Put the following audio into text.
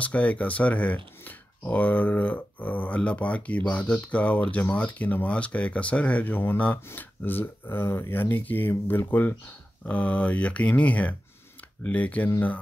का एक असर है और अल्लाह पाक की इबादत का और जमात की नमाज का एक असर है जो होना यानी कि बिल्कुल यकीनी है। लेकिन।